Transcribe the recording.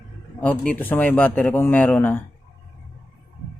Out dito sa may battery kung meron na.